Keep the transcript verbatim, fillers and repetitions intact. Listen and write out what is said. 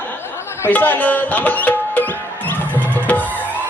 पैसा आलं, थांबा.